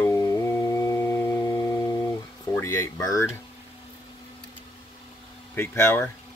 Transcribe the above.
48 bird. Peak power.